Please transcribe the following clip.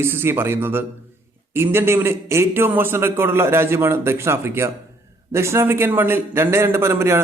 BCCI പറയുന്നത്. Indian ടീമിന് ഏറ്റവും മോശം റെക്കോർഡുള്ള രാജ്യമാണ് ദക്ഷിണാഫ്രിക്ക. ദക്ഷിണാഫ്രിക്കൻ മണ്ണിൽ 2-2 പരമ്പരയാണ്.